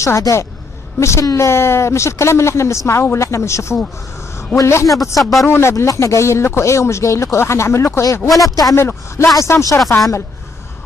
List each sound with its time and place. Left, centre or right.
0.9 s a woman's voice: left
5.2 s speech: centre
5.5 s a woman's voice: left
8.7 s a man's voice: left